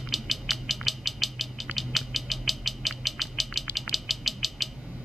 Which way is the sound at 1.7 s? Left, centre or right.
Centre.